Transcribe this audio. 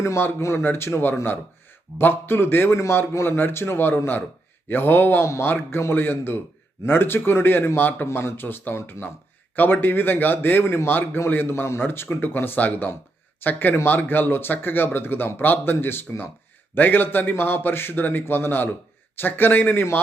మార్గంలో నడిచిన వారు ఉన్నారు. భక్తులు దేవుని మార్గంలో నడిచిన వారు ఉన్నారు. యెహోవా మార్గముల యందు నడుచుకొనుడి అని మాట మనం చూస్తూ ఉంటున్నాం. కాబట్టి ఈ విధంగా దేవుని మార్గముల యందు మనం నడుచుకుంటూ కొనసాగుదాం. చక్కని మార్గాల్లో చక్కగా బ్రతుకుదాం. ప్రార్థన చేసుకుందాం. దయగల తండ్రి, మహాపరిశుద్ధుడా, నీకు వందనాలు. చక్కనైన నీ